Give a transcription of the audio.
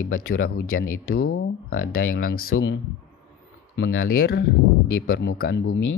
Akibat curah hujan itu ada yang langsung mengalir di permukaan bumi.